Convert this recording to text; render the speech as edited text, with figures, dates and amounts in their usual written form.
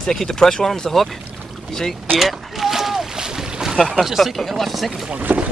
See, I keep the pressure on him with the hook. See? Yeah. Watch the sinker. You got to watch the sinker for me.